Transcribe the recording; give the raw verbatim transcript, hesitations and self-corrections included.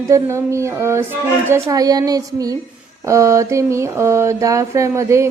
नंतर न मी स्पूनच्या सहाय्यानेच मी ते मी डाळ फ्रायमध्ये.